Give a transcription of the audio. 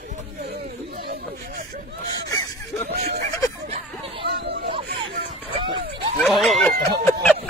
Whoa.